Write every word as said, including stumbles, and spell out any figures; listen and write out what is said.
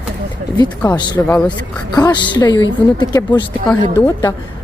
Відкашлювалось. Кашляю, і воно таке, боже, така гидота.